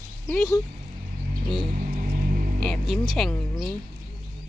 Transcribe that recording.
นี่ แอบยิ้มแฉ่งอยู่นี่